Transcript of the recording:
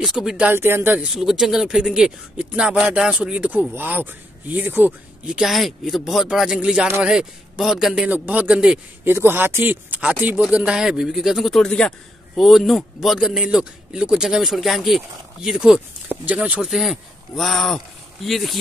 इसको भी डालते हैं अंदर, इसको जंगल में फेंक देंगे। इतना बड़ा डायनासोर, ये देखो, वाह, ये देखो, ये क्या है? ये तो बहुत बड़ा जंगली जानवर है, बहुत गंदे हैं लोग, बहुत गंदे। ये देखो हाथी, हाथी भी बहुत गंदा है, बेबी के गर्दन को तोड़ दिया। ओ नो, बहुत गंदे हैं लोग, इन लोग को जंगल में छोड़ के आएंगे। ये देखो जंगल में छोड़ते हैं, वाह, ये देखिए।